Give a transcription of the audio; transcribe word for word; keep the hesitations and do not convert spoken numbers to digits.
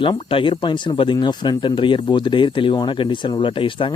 Tyre பாயிண்ட்ஸ்னு பார்த்தீங்கன்னா front and rear both tyre தெளிவான condition உள்ள டயர்ஸ் தாங்க.